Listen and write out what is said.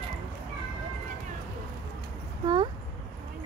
Ha?